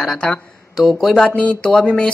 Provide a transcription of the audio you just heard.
रहा था, तो कोई बात नहीं। तो अभी मैं